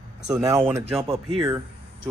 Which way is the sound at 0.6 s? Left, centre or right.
Centre.